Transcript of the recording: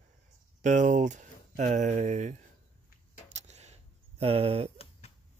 Build a